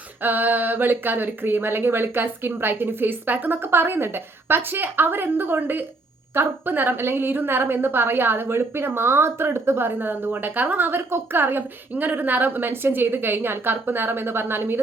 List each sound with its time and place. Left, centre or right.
0.2 s a woman's voice: right